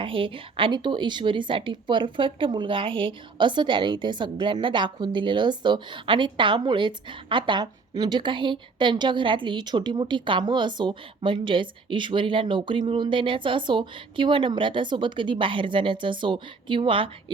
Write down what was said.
आहे आणि तो ईश्वरीसाठी परफेक्ट मुलगा आहे असं त्याने इथे सगळ्यांना दाखवून दिलेलं असतं. आणि त्यामुळेच आता म्हणजे काही त्यांच्या घरातली छोटी मोठी कामं असो, म्हणजेच ईश्वरीला नोकरी मिळवून देण्याचं असो किंवा नम्रतासोबत कधी बाहेर जाण्याचं असो किंवा.